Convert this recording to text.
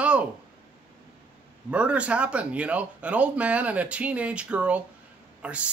Murders happen, you know. An old man and a teenage girl are